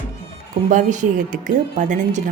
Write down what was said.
கும்பாபிஷேகத்துக்கு 15